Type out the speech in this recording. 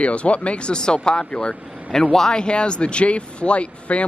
What makes this so popular, and why has the Jay Flight family